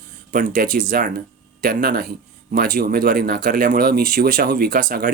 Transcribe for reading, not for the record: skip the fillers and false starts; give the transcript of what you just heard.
पण त्याची जाण त्यांना नाही. माझी उमेदवारी नाकारल्यामुळं मी शिवशाहू विकास आघाडी.